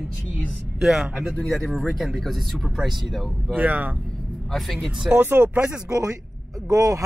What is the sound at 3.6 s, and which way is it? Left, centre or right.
Speech, right.